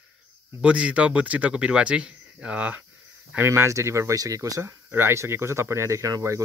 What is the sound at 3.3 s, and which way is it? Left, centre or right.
Speech, right.